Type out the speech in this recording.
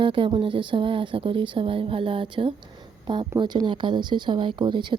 কেমন আছে সবাই? আশা করি সবাই ভালো আছো। পাপমোচন একাদশী সবাই করেছো।